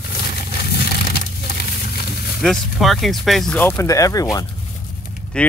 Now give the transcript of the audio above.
This parking space is open to everyone. Do you